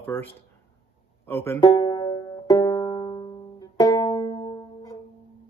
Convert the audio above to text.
First, open.